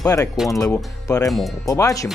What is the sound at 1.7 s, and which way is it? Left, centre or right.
Speech, left.